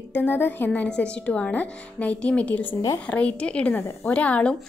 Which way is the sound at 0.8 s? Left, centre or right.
Left.